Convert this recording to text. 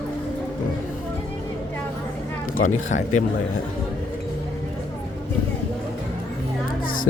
ก่อนนี้ขายเต็มเลยฮะ